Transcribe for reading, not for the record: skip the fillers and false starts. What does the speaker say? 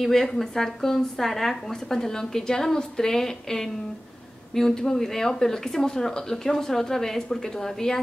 Y voy a comenzar con Zara, con este pantalón que ya lo mostré en mi último video, pero lo quiero mostrar otra vez porque todavía